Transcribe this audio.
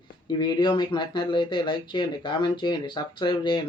ఈ వీడియో మీకు నచ్చినట్లయితే లైక్ చేయండి, కామెంట్ చేయండి, సబ్స్క్రైబ్ చేయండి.